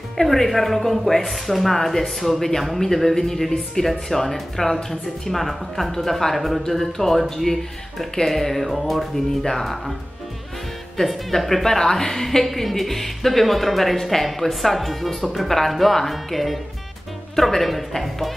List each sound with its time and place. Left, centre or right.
0.2 s speech: centre
8.3 s speech: centre
9.1 s speech: centre
11.0 s a woman's voice: left
11.3 s speech: centre
11.8 s a woman's voice: left
12.1 s speech: centre
17.6 s speech: centre